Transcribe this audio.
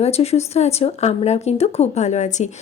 আছো, সুস্থ আছো। আমরাও কিন্তু খুব ভালো আছি।